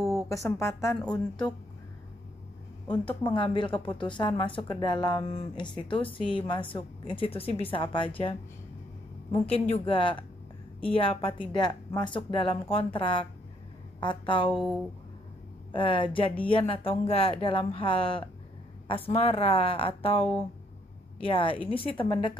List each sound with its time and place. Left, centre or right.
0.3 s a woman's voice: centre
3.3 s speech: left
9.5 s speech: left
14.5 s speech: centre
15.7 s speech: left